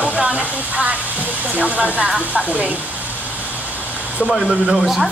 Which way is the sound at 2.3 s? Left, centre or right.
Left.